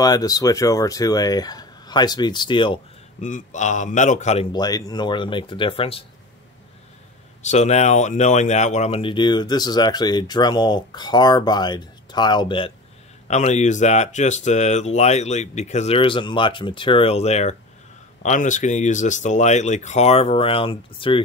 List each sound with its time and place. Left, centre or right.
0.0 s speech: centre
7.4 s speech: left